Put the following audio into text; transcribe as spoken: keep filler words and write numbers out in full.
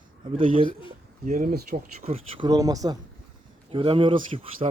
Ha bir de yer, yerimiz çok çukur. Çukur olmasa göremiyoruz ki kuşlar.